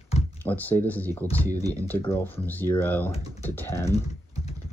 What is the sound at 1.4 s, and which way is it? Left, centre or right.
Speech, centre.